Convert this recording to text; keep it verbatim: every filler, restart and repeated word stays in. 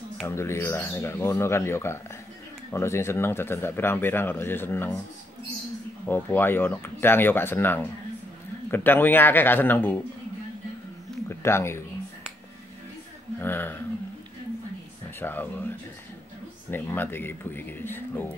Alhamdulillah, nek gak ngono kan ya gak ono sing seneng jajan sak pirang-pirang, ono sing seneng. Opo ae ono gedang ya gak seneng. Gedang wingi akeh gak seneng, Bu. Gedang iku. Nah. Masyaallah. Nikmat iki ibu iki wis. Lho.